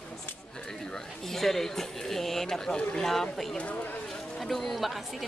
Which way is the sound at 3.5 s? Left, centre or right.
Left.